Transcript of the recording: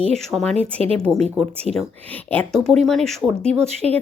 সমানে ছেলে বমি করছিল, এত পরিমাণে সর্দি বসে গেছে।